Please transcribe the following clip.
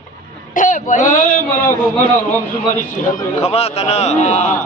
એ મારા ગોગાના રોમ છે, મારી શેર. ખમા તના.